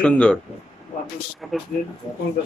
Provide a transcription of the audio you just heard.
সুন্দর।